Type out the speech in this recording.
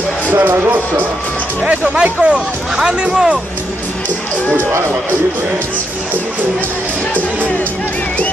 Zaragoza. ¡Eso, Michael! ¡Ánimo! Boulevard Aguascalientes.